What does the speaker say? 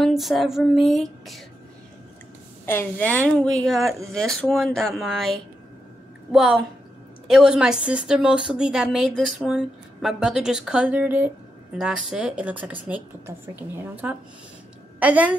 To ever make. And then we got this one that it was my sister mostly that made this one. My brother just colored it, and that's it. It looks like a snake with that freaking head on top. And then